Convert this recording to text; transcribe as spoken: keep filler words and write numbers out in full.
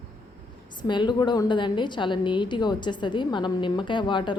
Smell కూడా ఉండదండి, చాలా నీట్గా వచ్చేస్తుంది. మనం నిమ్మకాయ వాటర్.